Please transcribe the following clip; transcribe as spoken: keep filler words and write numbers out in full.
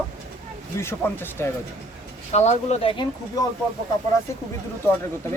দুইশো পঞ্চাশ টাকা গজ। কালারগুলো দেখেন, খুবই অল্প অল্প কাপড় আছে, খুবই দ্রুত অর্ডার করতে হবে।